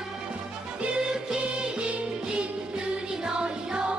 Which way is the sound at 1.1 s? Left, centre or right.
Centre.